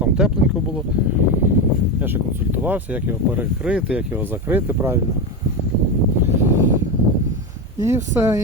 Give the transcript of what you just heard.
Там тепленько було. Я ще консультувався, як його перекрити, як його закрити правильно. І все.